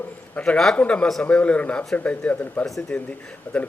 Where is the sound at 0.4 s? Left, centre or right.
Left.